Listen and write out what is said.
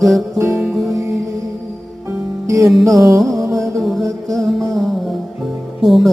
പൂങ്കുയിലേ എന്നോമലുറക്കമായി.